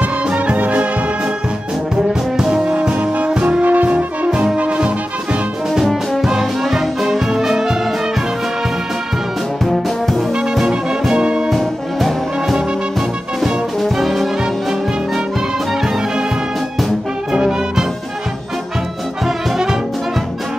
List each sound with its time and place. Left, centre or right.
0.3 s music: right
2.3 s brass instrument: centre
2.6 s music: right
3.6 s music: right
5.8 s music: centre
9.7 s brass instrument: centre
10.7 s music: centre
11.4 s brass instrument: centre
13.4 s music: centre
17.3 s music: centre
19.2 s brass instrument: centre